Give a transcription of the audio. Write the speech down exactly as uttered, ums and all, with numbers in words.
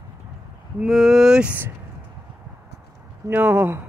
Moose. No.